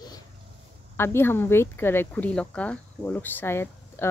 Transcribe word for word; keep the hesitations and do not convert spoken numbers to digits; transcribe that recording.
अभी हम वेट कर रहे हैं कुड़ी लोग का, वो लोग शायद।